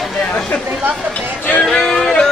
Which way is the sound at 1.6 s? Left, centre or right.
Centre.